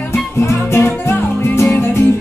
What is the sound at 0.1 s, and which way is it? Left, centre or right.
Music, left.